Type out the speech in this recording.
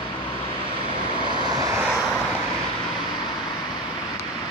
(no speech)